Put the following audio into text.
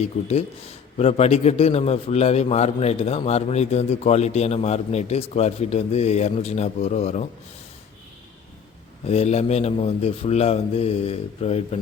கூட்டு. அப்புறம் படிக்கட்டு நம்ம ஃபுல்லாகவே மார்பனைட்டு தான். மார்பனைட்டு வந்து குவாலிட்டியான மார்பனைட்டு. ஸ்கொயர் ஃபீட் வந்து 240 ரூபா வரும். அது எல்லாமே நம்ம வந்து ஃபுல்லாக வந்து ப்ரொவைட் பண்ணி.